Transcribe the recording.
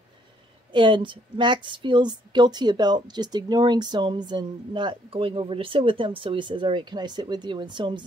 And Max feels guilty about just ignoring Soames and not going over to sit with him. So he says, all right, can I sit with you? And Soames